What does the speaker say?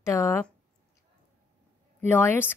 The lawyers